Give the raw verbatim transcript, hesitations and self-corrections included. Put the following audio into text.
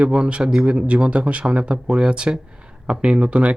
জীবন জীবন তো এখন সামনে আপনার পড়ে আছে। আপনি নতুন।